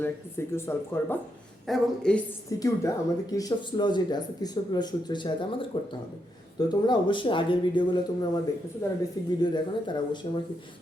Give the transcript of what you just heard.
একটা CQ solve করবা এবং এই সিকিউটা আমাদের কিরশফস ল যেটা আছে, কিরশফ ল সূত্রের সাথে আমাদের করতে হবে। তো তোমরা অবশ্যই আগের ভিডিওগুলো তোমরা আমার দেখতেছো, যারা বেসিক ভিডিও দেখো না তারা অবশ্যই আমার।